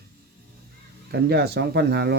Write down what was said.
กันยา